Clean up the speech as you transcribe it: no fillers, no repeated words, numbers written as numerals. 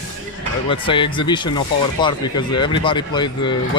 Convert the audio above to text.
Let's say exhibition of our part, because everybody played.